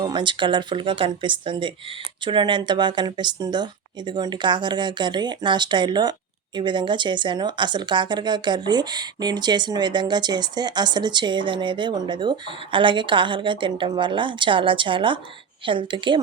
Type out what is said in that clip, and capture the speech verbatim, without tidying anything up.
మంచి కలర్ఫుల్గా కనిపిస్తుంది. చూడండి ఎంత బాగా కనిపిస్తుందో. ఇదిగోండి కాకరకాయ కర్రీ నా స్టైల్లో ఈ విధంగా చేశాను. అసలు కాకరకాయ కర్రీ నేను చేసిన విధంగా చేస్తే అసలు చేదనేదే ఉండదు. అలాగే కాకరకాయ తినటం వల్ల చాలా చాలా హెల్త్కి.